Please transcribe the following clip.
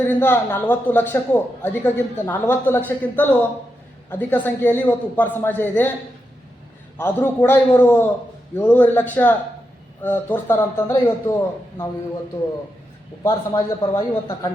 40 ಲಕ್ಷಕ್ಕೂ ಅಧಿಕಕ್ಕಿಂತ, 40 ಲಕ್ಷಕ್ಕಿಂತಲೂ ಅಧಿಕ ಸಂಖ್ಯೆಯಲ್ಲಿ ಇವತ್ತು ಉಪ್ಪಾರ ಸಮಾಜ ಇದೆ. ಆದರೂ ಕೂಡ ಇವರು 7.5 ಲಕ್ಷ ತೋರಿಸ್ತಾರಂತಂದ್ರೆ, ಇವತ್ತು ನಾವು ಇವತ್ತು ಉಪ್ಪಾರ ಸಮಾಜದ ಪರವಾಗಿ ಇವತ್ತು.